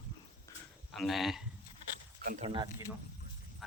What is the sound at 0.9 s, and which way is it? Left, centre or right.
Speech, centre.